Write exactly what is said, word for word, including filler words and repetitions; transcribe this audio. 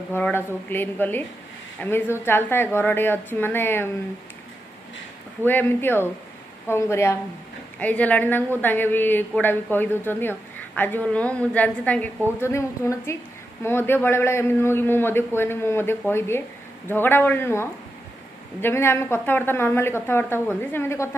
ଘରଟା ସବୁ କ୍ଲିନ୍ କଲି। ଏମିତି ସବୁ ଚାଲିଥାଏ। ଘରଟେ ଅଛି ମାନେ ହୁଏ ଏମିତି, ଆଉ କ'ଣ କରିବା? ଏଜ୍ ହେଲାଣି ତାଙ୍କୁ, ତାଙ୍କେ ବି କୋଉଟା ବି କହିଦେଉଛନ୍ତି। ଆଉ ଆଜି ବୋଲି ନୁହଁ, ମୁଁ ଜାଣିଛି ତାଙ୍କେ କହୁଛନ୍ତି, ମୁଁ ଶୁଣୁଛି। ମୁଁ ମଧ୍ୟ ବେଳେବେଳେ ଏମିତି ନୁହଁ କି ମୁଁ ମଧ୍ୟ କୁହେନି, ମୁଁ ମଧ୍ୟ କହିଦିଏ। ଝଗଡ଼ା ଭଳି ନୁହଁ, ଯେମିତି ଆମେ କଥାବାର୍ତ୍ତା ନର୍ମାଲି କଥାବାର୍ତ୍ତା ହୁଅନ୍ତି, ସେମିତି କଥା।